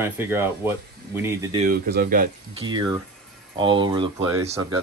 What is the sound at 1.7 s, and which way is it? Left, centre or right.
Speech, right.